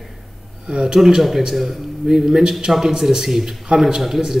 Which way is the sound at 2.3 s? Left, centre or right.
Right.